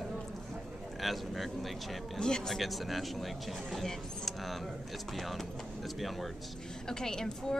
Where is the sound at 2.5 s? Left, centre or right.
Centre.